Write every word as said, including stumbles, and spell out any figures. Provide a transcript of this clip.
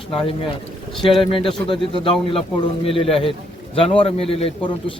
आहे. मे- शेळ्या मेंढ्या सुद्धा तिथं दावणीला पडून मेलेले आहेत, जनावर मेलेले आहेत, परंतु.